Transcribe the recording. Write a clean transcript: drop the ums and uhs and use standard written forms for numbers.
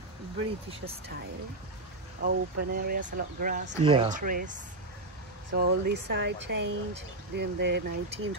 British style. Open areas, a lot of grass, high trees. So all this side changed during the 19th.